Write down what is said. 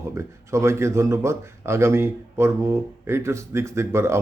হবে। সবাইকে ধন্যবাদ। আগামী পর্ব এডিটার্স দিক্স দেখবার।